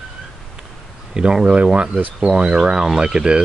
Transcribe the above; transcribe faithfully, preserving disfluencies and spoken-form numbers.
You don't really want this blowing around like it is.